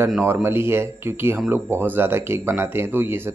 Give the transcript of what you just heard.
Normal ही है, क्योंकि हम लोग बहुत ज़्यादा केक बनाते हैं तो ये सब।